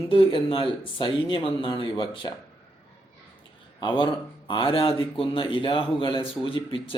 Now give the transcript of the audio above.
എന്നാൽ സൈന്യമെന്നാണ് വിവക്ഷ. അവർ ആരാധിക്കുന്ന ഇലാഹുകളെ സൂചിപ്പിച്ച.